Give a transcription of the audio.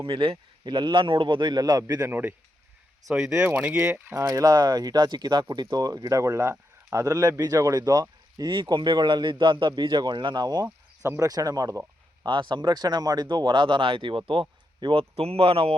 ಭೂಮಿಲಿ ಇಲ್ಲೆಲ್ಲ ನೋಡ್ಬೋದು, ಇಲ್ಲೆಲ್ಲ ಹಬ್ಬಿದೆ ನೋಡಿ. ಸೊ ಇದೇ ಒಣಗಿ ಎಲ್ಲ ಹಿಟಾಚಿ ಕಿತ್ತಾಕ್ಬಿಟ್ಟಿತ್ತು ಗಿಡಗಳನ್ನ, ಅದರಲ್ಲೇ ಬೀಜಗಳಿದ್ದು. ಈ ಕೊಂಬೆಗಳಲ್ಲಿದ್ದಂಥ ಬೀಜಗಳನ್ನ ನಾವು ಸಂರಕ್ಷಣೆ ಮಾಡ್ದೋ. ಆ ಸಂರಕ್ಷಣೆ ಮಾಡಿದ್ದು ವರದಾನ ಆಯಿತು ಇವತ್ತು. ಇವತ್ತು ತುಂಬ ನಾವು.